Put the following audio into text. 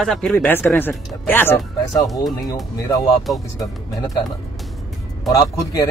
आप फिर भी बहस कर रहे हैं सर, क्या सर? पैसा हो नहीं हो, मेरा हो आपका हो, किसी का भी हो, मेहनत का है ना। और आप खुद कह रहे।